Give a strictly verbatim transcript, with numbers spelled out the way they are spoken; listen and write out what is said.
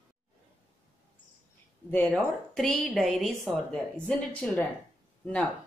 There are three diaries are there, isn't it, children? Now,